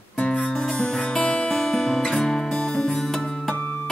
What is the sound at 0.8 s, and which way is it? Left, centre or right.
Music, centre.